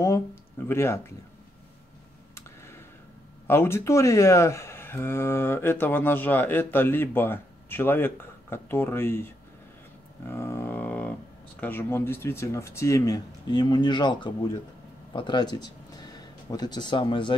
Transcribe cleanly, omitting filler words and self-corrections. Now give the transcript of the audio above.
Вряд ли. Аудитория этого ножа — это либо человек, который, скажем, он действительно в теме, и ему не жалко будет потратить вот эти самые.